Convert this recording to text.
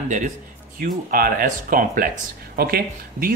There is QRS complex. Okay, these